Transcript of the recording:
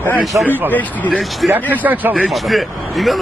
Geçti. Çalışmadım. Geçti. Gerçekten çalışmadım. Geçti. İnanın.